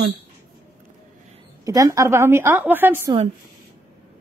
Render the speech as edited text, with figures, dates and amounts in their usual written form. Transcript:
إذا 450.